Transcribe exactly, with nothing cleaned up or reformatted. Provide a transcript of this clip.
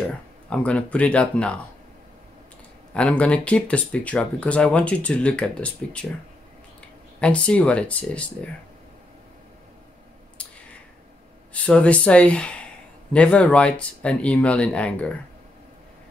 I'm gonna put it up now. And I'm gonna keep this picture up because I want you to look at this picture and see what it says there. So they say, never write an email in anger.